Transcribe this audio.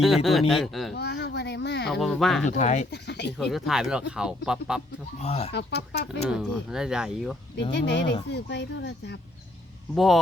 เลยตัวนี้ เพราะว่าเฮาบ่ได้มา เอาบ่มา โค้งสุดท้าย โค้งสุดท้ายมันก็เข้าปั๊บปั๊บ ว่า เขาปั๊บปั๊บเลย เออ ว่าติ ได้อยู่ เป็นจังได๋ได้ซื้อไปโทรศัพท์ บ่